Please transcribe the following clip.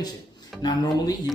Now, normally you